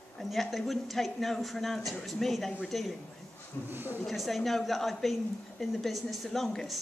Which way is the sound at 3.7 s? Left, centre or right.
Right.